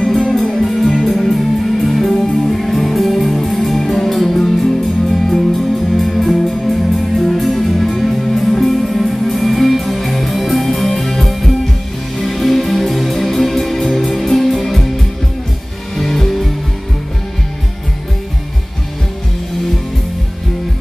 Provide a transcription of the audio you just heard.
(no speech)